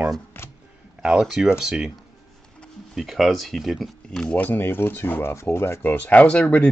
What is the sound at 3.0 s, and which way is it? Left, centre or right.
Speech, centre.